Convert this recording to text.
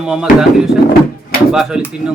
মোহাম্মদ জাহাঙ্গীর হোসেন, বাসা হলি 3 নং।